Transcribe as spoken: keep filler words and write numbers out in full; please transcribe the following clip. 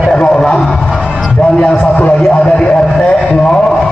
T nol enam dan yang satu lagi ada di R T nol.